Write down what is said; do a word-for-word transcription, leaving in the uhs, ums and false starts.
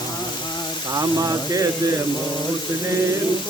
আমাকে যে মুসলিম।